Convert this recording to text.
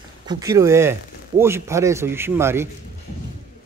9kg에 58에서 60마리.